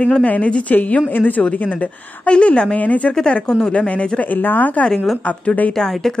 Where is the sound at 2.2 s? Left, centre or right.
Left.